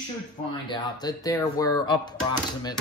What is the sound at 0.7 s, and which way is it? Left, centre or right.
Speech, centre.